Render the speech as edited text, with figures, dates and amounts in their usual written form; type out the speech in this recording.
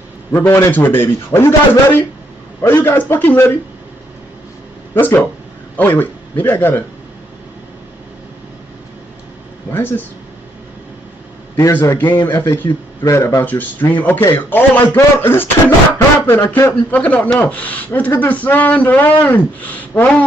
We're going into it, baby. Are you guys ready? Are you guys fucking ready? Let's go. Oh, wait, wait. Maybe I gotta... Why is this? There's a game FAQ thread about your stream. Okay. Oh my god. This cannot happen. I can't be fucking up now. Let's get this signed on. Oh.